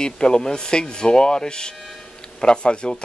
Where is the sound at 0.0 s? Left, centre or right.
Centre.